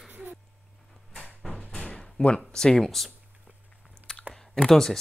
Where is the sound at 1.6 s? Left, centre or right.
Left.